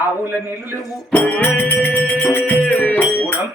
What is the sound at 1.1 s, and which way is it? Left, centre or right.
Music, left.